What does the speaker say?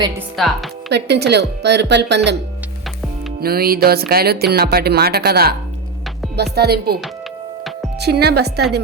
పెట్టిస్తా. పెట్టించలేవు. 10 రూపాయలు పందెం. నువ్వు ఈ దోసకాయలు తిన్నప్పటి మాట కదా. బస్తా దింపు. చిన్న బస్తా.